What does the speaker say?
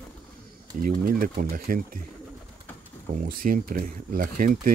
Y humilde con la gente. Como siempre, la gente.